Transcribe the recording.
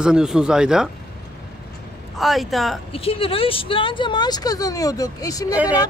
Kazanıyorsunuz ayda? Ayda 2 lira 3 lira anca maaş kazanıyorduk. Eşimle beraber.